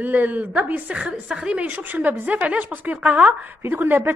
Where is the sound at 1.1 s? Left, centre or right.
Centre.